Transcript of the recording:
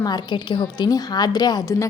ಮಾರ್ಕೆಟ್ಗೆ ಹೋಗ್ತೀನಿ. ಆದರೆ ಅದನ್ನು.